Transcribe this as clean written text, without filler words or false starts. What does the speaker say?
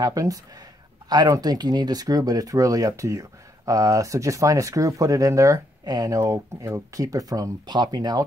Happens. I don't think you need a screw, but it's really up to you. So just find a screw, put it in there, and it'll keep it from popping out.